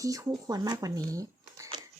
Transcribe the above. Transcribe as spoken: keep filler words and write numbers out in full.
ที่คู่ควรมากกว่านี้